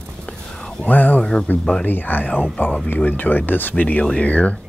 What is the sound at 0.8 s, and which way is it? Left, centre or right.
Speech, left.